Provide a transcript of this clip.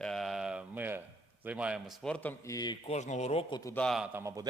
Ми займаємося спортом і кожного року туди там або.